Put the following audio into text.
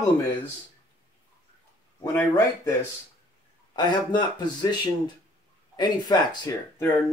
Problem is, when I write this, I have not positioned any facts here. There are